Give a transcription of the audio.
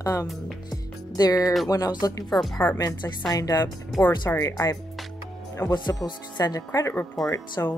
When I was looking for apartments, I signed up, or sorry, I was supposed to send a credit report. So